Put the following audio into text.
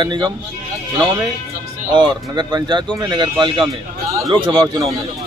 निगम चुनाव में और नगर पंचायतों में, नगर पालिका में, लोकसभा चुनाव में।